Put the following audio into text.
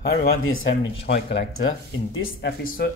Hi everyone, this is Henry Toy Collector. In this episode,